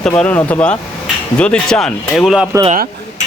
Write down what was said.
পারেন, অথবা যদি চান এগুলো আপনারা।